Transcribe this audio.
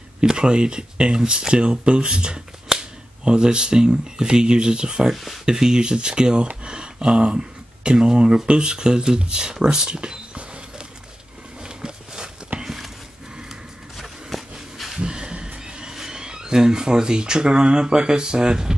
be played and still boost. Or this thing, if you use its effect, if you use its skill, can no longer boost because it's rested. Then for the trigger lineup, like I said,